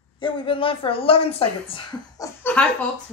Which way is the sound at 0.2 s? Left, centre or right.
Centre.